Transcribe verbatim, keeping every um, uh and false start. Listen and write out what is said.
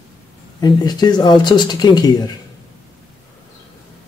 and it is also sticking here.